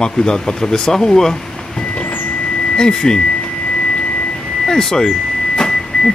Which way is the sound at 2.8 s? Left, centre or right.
Left.